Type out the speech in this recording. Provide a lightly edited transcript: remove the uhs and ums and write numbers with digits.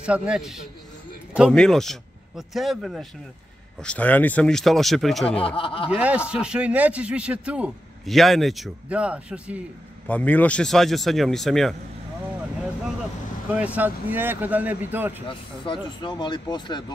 Sad nećeš. Ko, Miloš? Od tebe nešto mi rekao. A šta, ja nisam ništa loše pričao njoj. Jes, što i nećeš više tu. Ja je neću. Da, što si. Pa Miloš se svađao sa njom, nisam ja. A, ne znam da. Ko je sad nije rekao da ne bi došao. Ja se svađao s njom, ali posle.